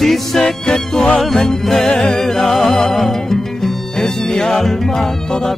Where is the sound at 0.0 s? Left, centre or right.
Centre.